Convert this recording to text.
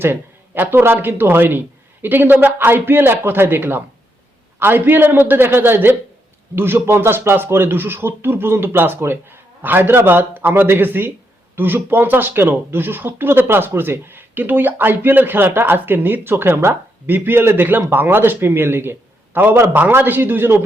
এত রান কিন্তু হয়নি। এটা কিন্তু আমরা আইপিএল এক কথায় দেখলাম। আইপিএল এর মধ্যে দেখা যায় যে 250 প্লাস করে, 270 পর্যন্ত প্লাস করে। হায়দ্রাবাদ আমরা দেখেছি 250 কেন, 270-তে প্লাস করেছে। কিন্তু ওই আইপিএল এর খেলাটা আজকে নিজ চোখে আমরা বিপিএল এ দেখলাম বাংলাদেশ প্রিমিয়ার লিগে, তাও আবার বাংলাদেশি দুইজন।